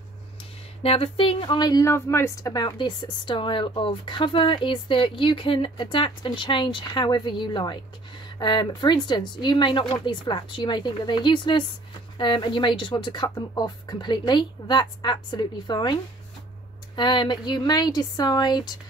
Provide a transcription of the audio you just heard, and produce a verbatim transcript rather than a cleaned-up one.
Now, the thing I love most about this style of cover is that you can adapt and change however you like. Um, for instance, you may not want these flaps. You may think that they're useless, um, and you may just want to cut them off completely. That's absolutely fine. Um, you may decide